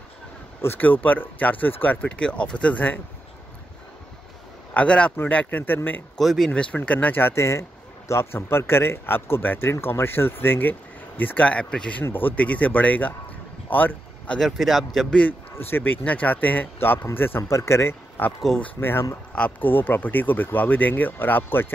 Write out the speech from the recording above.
उसके ऊपर 400 square feet के ऑफिसेज हैं। अगर आप नोएडा एक्सटेंशन में कोई भी इन्वेस्टमेंट करना चाहते हैं तो आप संपर्क करें, आपको बेहतरीन कॉमर्शियल्स देंगे जिसका एप्रिसिएशन बहुत तेज़ी से बढ़ेगा। और अगर फिर आप जब भी उसे बेचना चाहते हैं तो आप हमसे संपर्क करें, आपको उसमें हम आपको वो प्रॉपर्टी को बिकवा भी देंगे और आपको अच्छा।